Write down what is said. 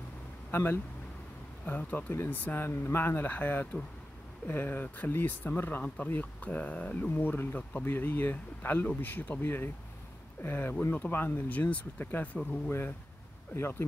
أمل، تعطي الإنسان معنى لحياته، تخليه يستمر عن طريق الأمور الطبيعية، تعلقه بشيء طبيعي، وإنه طبعا الجنس والتكاثر هو يعطي.